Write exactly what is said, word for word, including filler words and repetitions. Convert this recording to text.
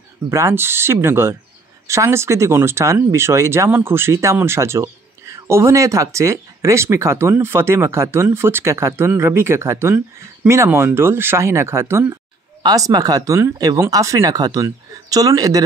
Branch Shibnagar. সাংস্কৃতিক অনুষ্ঠান বিষয়ে যেমন খুশি তেমন সাজো। অভিনয়ে থাকছে রেশমি খাতুন, ফতেমা খাতুন, ফুচকা খাতুন, রবিকা খাতুন, মিনা মণ্ডল, শাহিনা খাতুন, আসমা খাতুন এবং আফরিনা খাতুন। চলুন এদের।